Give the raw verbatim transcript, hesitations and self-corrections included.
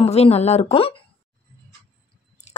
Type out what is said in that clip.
ரொம்பவே நல்லாயிருக்கும்.